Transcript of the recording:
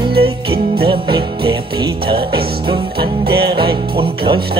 Kinder mit, der Peter ist nun an der Reihe und läuft.